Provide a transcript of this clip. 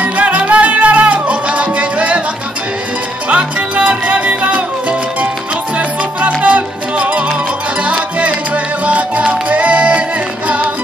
Ojalá que llueva café, pa' que en la realidad no se sufra tanto. Ojalá que llueva café en el campo.